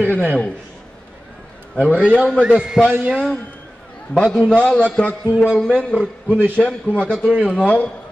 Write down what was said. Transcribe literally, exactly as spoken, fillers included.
Pirineus. El Reialme d'Espanya va donar la que actualment coneixem com a Catalunya Nord.